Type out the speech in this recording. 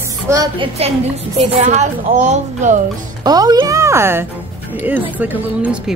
Look, it's a newspaper. It has all those. Oh, yeah. It is. It's like a little newspaper.